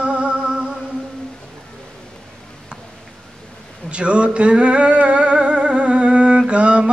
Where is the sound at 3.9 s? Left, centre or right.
Right.